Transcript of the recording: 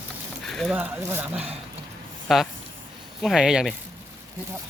เดี๋ยวมาเดี๋ยวมาถาม ฮะมึงให้อย่างนี้ เพชรครับ